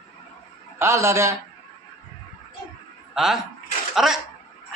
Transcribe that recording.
काय दाद्या? हा, अरे.